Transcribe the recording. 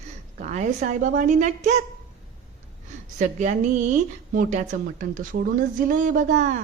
काय साईबाबा आणि नटत्यात. सगळ्यांनी मोठ्याचं मटण तर सोडूनच दिलंय बघा.